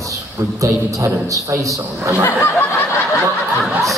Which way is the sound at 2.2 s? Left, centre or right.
Left.